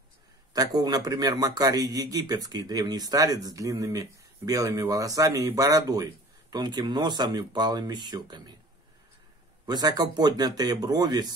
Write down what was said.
Таков, например, Макарий Египетский, древний старец с длинными белыми волосами и бородой, тонким носом и впалыми щеками. Высоко поднятые брови.